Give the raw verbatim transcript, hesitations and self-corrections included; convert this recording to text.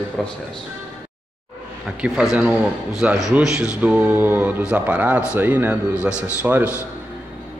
O processo. Aqui fazendo os ajustes do, dos aparatos aí, né, dos acessórios.